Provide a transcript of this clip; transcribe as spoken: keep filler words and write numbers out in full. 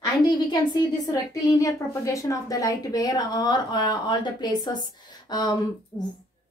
And we can see this rectilinear propagation of the light, where are uh, all the places um,